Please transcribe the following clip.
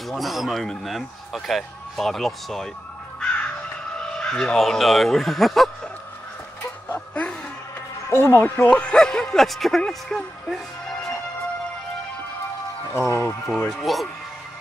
One at the moment then. Okay. But I've lost sight. Oh no. Oh my god. Let's go, let's go. Oh boy. Whoa.